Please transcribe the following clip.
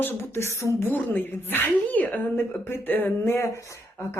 Може бути сумбурний, він взагалі не.